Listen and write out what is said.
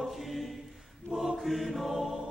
僕の。